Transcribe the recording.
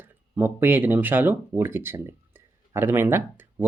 35 నిమిషాలు ఉడికించండి. అర్థమైందా?